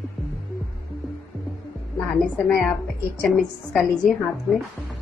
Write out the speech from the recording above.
नहाने समय आप एक चम्मच इसका लीजिए हाथ में।